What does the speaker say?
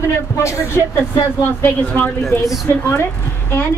Souvenir poker chip that says Las Vegas Harley Davidson on it, and